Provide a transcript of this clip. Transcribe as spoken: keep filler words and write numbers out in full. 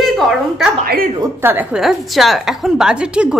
গরমটা, বাইরের রোদটা দেখো, যা এখন বাজে ঠিক।